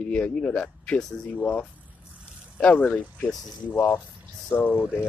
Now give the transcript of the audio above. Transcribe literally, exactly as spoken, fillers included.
Media, you know that pisses you off. That really pisses you off so damn.